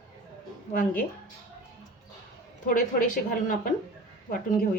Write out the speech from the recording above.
वांगे थोडे थोडेसे घालून आपण वाटून घेऊया.